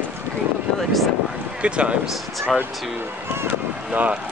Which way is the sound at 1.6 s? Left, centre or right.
Right.